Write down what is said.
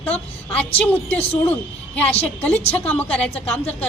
आजचे मुद्दे सोडून हे असे गलिच्छ कामं करायचं काम जर.